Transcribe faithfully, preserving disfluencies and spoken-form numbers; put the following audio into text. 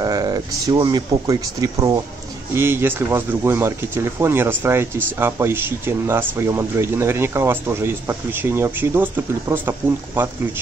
Xiaomi Poco икс три Pro. И если у вас другой марки телефон, не расстраивайтесь, а поищите на своем андроиде. Наверняка у вас тоже есть подключение общий доступ или просто пункт подключения.